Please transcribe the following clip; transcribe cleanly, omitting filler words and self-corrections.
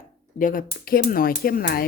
เดี๋ยวก็เค็มหน่อยเค็มหลาย